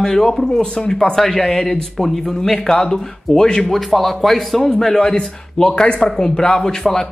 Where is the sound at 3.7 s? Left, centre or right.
Centre.